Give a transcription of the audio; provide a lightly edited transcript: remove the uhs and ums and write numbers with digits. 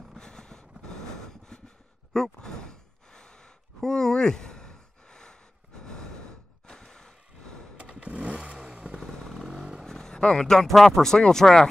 Oop. Woo-wee. I haven't done proper single track.